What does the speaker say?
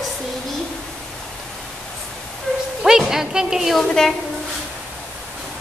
Sadie. Wait, I can't get you over there.